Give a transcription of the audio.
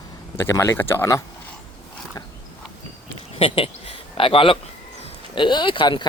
เราจะมาเล่นกระจอเนาะ ไปก่อนลูก เอ้ยคัน